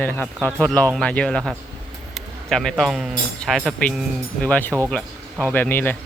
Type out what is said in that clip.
นะครับเขาทดลองมาเยอะแล้วครับ จะไม่ต้องใช้สปริงหรือว่าโช้คละเอาแบบนี้เลย